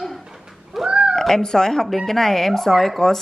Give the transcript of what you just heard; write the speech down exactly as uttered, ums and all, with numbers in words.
Em sói học đến cái này, em sói có.